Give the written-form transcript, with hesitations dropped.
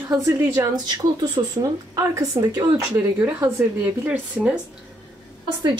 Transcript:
Hazırlayacağınız çikolata sosunun arkasındaki ölçülere göre hazırlayabilirsiniz. Pastacı.